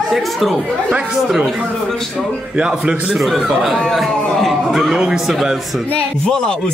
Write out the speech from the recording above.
Pechstrook. Pechstrook. Ja, vluchtstrook, voilà. De logische mensen. Nee. Voilà, we